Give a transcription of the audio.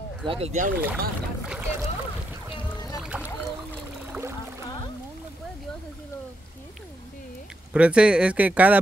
¿Será que el diablo los manda? Así quedó en el mundo, pues Dios así lo quiso. Sí. Pero es que cada